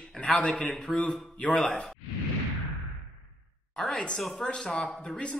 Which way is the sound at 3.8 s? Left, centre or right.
Centre.